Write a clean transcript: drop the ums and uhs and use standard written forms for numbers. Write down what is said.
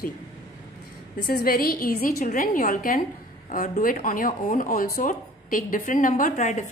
This is very easy, children. You all can do it on your own also. Take different number, try different.